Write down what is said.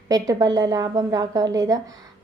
పెట్టుబడుల లాభం రాక లేదా.